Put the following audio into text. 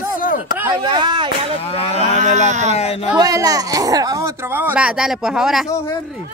Ay, ya le tiraron. Ah, me la trae, no. Va otro, va otro. Va, dale, pues ahora. Henry.